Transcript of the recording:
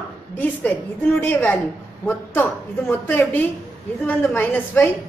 D square இதனுடைய value மொத்தம். இது மொத்தம் எப்படி? இது வந்து -5.